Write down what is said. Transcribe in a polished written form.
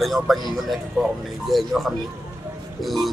Dañoo bañ mu nekk koo xam ne ñoo xam ne.